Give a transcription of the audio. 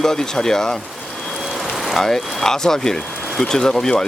Body 차량 아사휠 교체 작업이